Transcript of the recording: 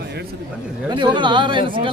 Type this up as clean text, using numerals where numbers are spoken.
ಬನ್ನಿ ಹೋಗೋಣ. ಆಹಾರ ಏನು ಸಿಗಲ್ಲ.